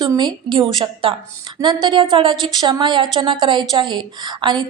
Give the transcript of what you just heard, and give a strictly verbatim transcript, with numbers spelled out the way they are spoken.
तुम्ही घेऊ शकता. नंतर या झाडाची क्षमा याचना करायची आहे आणि.